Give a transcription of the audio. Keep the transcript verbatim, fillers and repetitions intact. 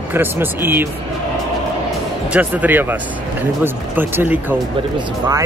Christmas Eve. Just the three of us. And it was bitterly cold, but it was vibes.